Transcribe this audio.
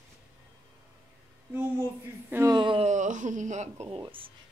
Non, mon fifi. Oh, ma grosse.